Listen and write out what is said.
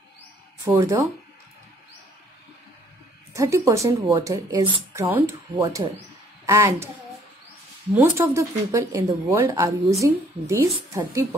For the 30% water is groundwater, and most of the people in the world are using these 30%